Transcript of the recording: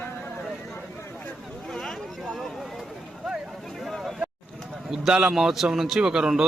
ఉద్దాల మహోత్సవం నుంచి ఒక 2 రోజులు.